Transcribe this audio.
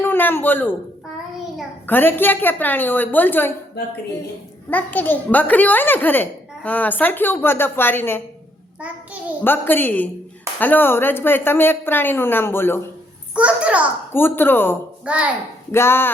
નું નામ બોલું. ઘરે કયા કયા પ્રાણી હોય, બોલજો. બકરી. બકરી. બકરી હોય ને ઘરે? હા, સરખી ઊભો દફવારીને. બકરી. બકરી. હલો વ્રજભાઈ, તમે એક પ્રાણીનું નામ બોલો. કૂતરો. કૂતરો. ગાય. ગાય.